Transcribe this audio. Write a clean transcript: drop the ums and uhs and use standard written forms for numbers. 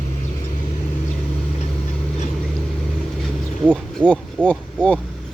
โอ้โอ้โอ้โอ้